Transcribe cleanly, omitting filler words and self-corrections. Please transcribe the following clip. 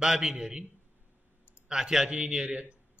با بینێرین، ئاعتیادی نێرێت.